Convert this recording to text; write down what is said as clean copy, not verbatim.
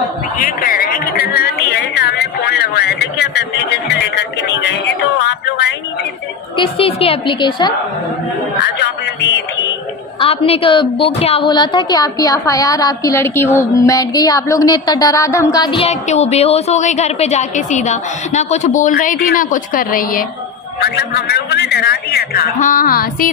ये कह रहे हैं कि कल टीआई साहब ने फोन लगवाया था कि आप एप्लीकेशन लेकर के नहीं गए हैं, तो आप लोग आए नहीं थे फिर? किस चीज़ की एप्लीकेशन? आज जो आपने दी थी। आपने वो क्या बोला था कि आपकी एफआईआर आपकी लड़की वो बैठ गई, आप लोग ने इतना डरा धमका दिया कि वो बेहोश हो गई घर पे जाके सीधा, ना कुछ बोल रही थी ना कुछ कर रही है। मतलब हम लोगों ने डरा दिया था? हाँ, सीधा।